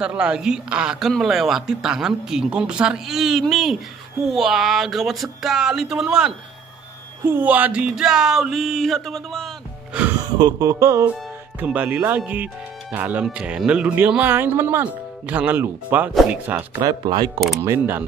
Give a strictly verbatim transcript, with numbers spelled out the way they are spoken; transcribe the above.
Lagi akan melewati tangan King Kong besar ini. Wah, gawat sekali teman-teman. Wadidaw, lihat teman-teman. Hohoho, kembali lagi dalam channel Dunia Main teman-teman. Jangan lupa klik subscribe, like, komen, dan